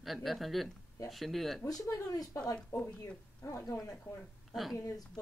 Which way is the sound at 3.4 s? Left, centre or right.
Left.